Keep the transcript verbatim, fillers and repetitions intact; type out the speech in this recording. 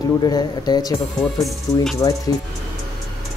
Included है, attach है, तो four feet two inch by three.